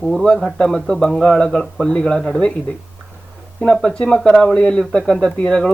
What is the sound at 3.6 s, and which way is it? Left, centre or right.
Speech, centre.